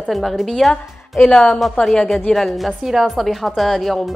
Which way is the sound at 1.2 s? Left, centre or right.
Centre.